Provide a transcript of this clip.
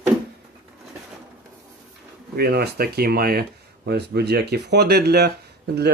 Він ось такий має ось будь-які входи для.